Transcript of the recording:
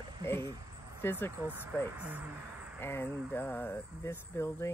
A physical space. And this building.